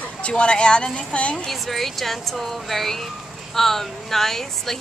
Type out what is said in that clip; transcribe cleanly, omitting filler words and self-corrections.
Do you want to add anything? He's very gentle, very nice. Like,